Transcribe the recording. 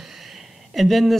And then the